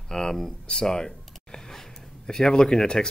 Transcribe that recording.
So if you have a look in your text